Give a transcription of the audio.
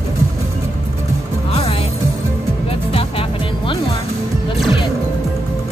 All right. Good stuff happening. One more. Let's see it.